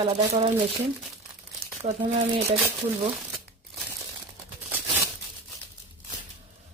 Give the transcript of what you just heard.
আলাদা করার মেশিন। প্রথমে আমি এটাকে খুলবো।